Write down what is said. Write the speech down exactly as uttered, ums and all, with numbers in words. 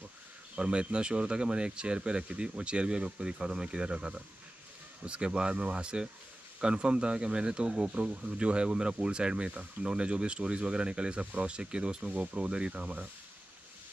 और मैं इतना श्योर था कि मैंने एक चेयर पे रखी थी, वो चेयर भी अभी आपको दिखा दूँ मैं किधर रखा था। उसके बाद मैं वहाँ से कंफर्म था कि मैंने तो गोप्रो जो है वो मेरा पूल साइड में ही था। हम लोगों ने जो भी स्टोरीज़ वगैरह निकाली सब क्रॉस चेक किए तो उसमें गोप्रो उधर ही था हमारा।